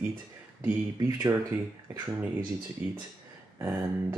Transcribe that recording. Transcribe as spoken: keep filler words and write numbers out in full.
Eat the beef jerky, extremely easy to eat, and.